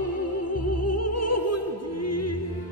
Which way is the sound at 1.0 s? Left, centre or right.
Left.